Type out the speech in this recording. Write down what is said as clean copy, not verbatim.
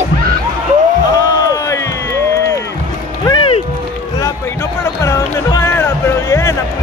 ¡Ay! ¡Uy! La peinó, pero para donde no era, pero bien.